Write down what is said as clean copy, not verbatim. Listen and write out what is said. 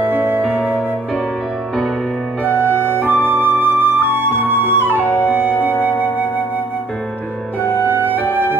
(no speech)